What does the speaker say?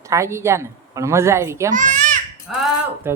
થાકી ગયા ને, પણ મજા આવી કેમ? તો.